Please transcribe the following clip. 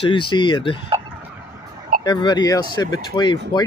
Susie and everybody else in between.